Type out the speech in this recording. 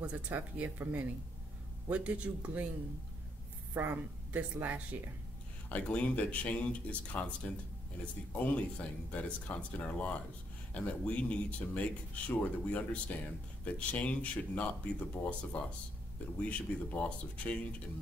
Was a tough year for many. What did you glean from this last year? I gleaned that change is constant, and it's the only thing that is constant in our lives, and that we need to make sure that we understand that change should not be the boss of us, that we should be the boss of change and